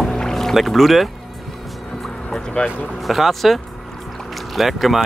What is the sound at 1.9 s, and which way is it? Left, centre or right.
Music, centre.